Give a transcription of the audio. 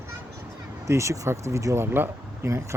Değişik farklı videolarla yine.